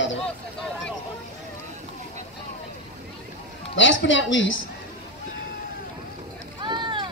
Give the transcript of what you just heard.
Last but not least,